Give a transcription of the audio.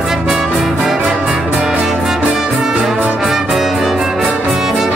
(no speech)